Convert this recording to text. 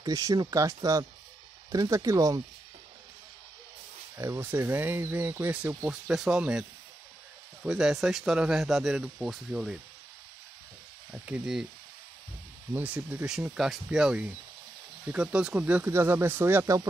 Cristino Castro está 30 quilômetros. Aí você vem e vem conhecer o poço pessoalmente. Pois é, essa é a história verdadeira do Poço Violeta. Aqui de município de Cristino Castro, Piauí. Fica todos com Deus, que Deus abençoe e até o próximo.